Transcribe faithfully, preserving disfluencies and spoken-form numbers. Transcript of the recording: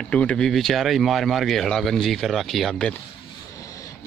टूट भी बेचारा ही मार मार के हड़ा गंजी कर रखी आगे।